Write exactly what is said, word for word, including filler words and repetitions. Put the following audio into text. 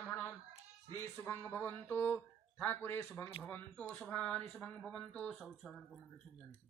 ଶ୍ରୀ ଶୁଭଂ ଭବନ୍ତୁ ଠାକୁରେ ଶୁଭଂ ଭବନ୍ତୁ ଶୁଭାନି ଶୁଭଂ ଭବନ୍ତୁ। ସବୁ ଛୁଆମାନଙ୍କ ମୁଣ୍ଡରେ ଛୁଇଁ ଜାଣିଛି।